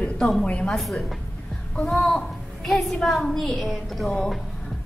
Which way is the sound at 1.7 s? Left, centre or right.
Left.